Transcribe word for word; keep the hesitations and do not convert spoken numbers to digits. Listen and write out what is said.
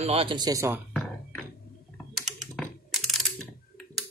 Đó là chân xe sò.